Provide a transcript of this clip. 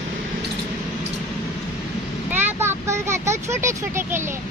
मैं अब आपको दिखाता हूँ छोटे छोटे केले।